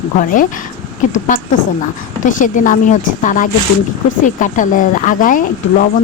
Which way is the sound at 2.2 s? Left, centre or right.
Left.